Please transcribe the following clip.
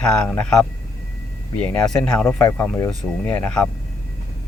ทางนะครับ เบี่ยงแนวเส้นทางรถไฟความเร็วสูงเนี่ยนะครับ